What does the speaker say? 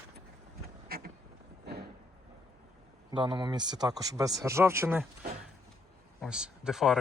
В даному місці також без ржавчини. Ось де фари.